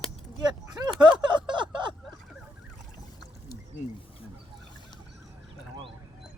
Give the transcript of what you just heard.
เย็ด